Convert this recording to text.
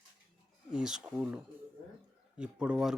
ఈ స్కూలు. ఇప్పటి వరకు.